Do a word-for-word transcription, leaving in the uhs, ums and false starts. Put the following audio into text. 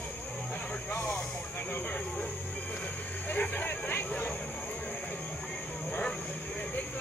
I know her dog more than I know her. That black dog. Bourbon.